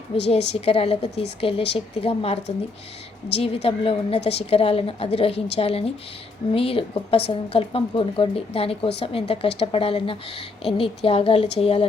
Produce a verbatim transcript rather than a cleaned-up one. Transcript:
విజయ శిఖరాలకు తీసుకెళ్లే శక్తిగా మారుతుంది. జీవితంలో ఉన్నత శిఖరాలను అధిరోహించాలని మీరు గొప్ప సంకల్పం పూనుకోండి. దానికోసం ఎంత కష్టపడాలన్నా, ఎన్ని త్యాగాలు చేయాలన్నా.